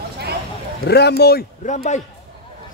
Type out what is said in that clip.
Ra môi, ra bay.